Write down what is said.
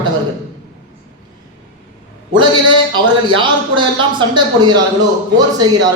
அவர்கள் உலகிலே அவர்கள் யார் கூட எல்லாம் சண்டை போடுகிறார்களோ, போர் செய்கிறார்களோ.